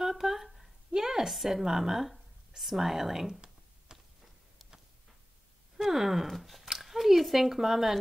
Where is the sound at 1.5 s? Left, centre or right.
Centre.